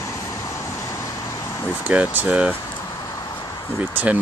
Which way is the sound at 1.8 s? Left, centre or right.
Centre.